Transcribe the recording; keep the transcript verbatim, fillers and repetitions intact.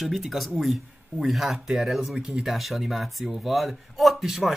Mythic az új, új háttérrel, az új kinyitási animációval. Ott is van.